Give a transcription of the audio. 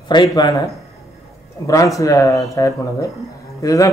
Fry fan பிரான்ஸில் தயார் பண்ணது. இதுதான்.